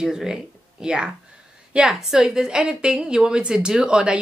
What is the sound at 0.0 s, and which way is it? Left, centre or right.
A woman's voice, centre.